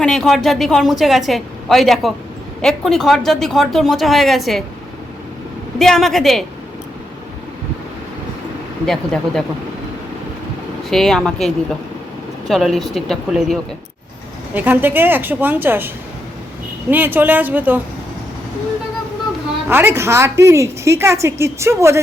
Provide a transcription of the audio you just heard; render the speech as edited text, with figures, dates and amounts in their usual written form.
ওখানে ঘর ঝাড় দিয়ে ঘর মুছে গেছে। ওই দেখো, এক্ষুনি ঘর ঝাড় দিয়ে ঘর দোর মোছা হয়ে গেছে। দে আমাকে দে। দেখো দেখো দেখো, সে আমাকেই দিল। চলো লিপস্টিকটা খুলে দিই ওকে। এখান থেকে 150 নে, চলে আসবে তো। আরে ঘাটিনি, ঠিক আছে, কিচ্ছু বোঝা।